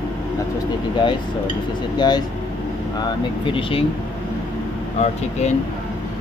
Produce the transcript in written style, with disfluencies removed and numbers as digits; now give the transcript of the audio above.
Not so sticky, guys. So this is it, guys. Make finishing our chicken.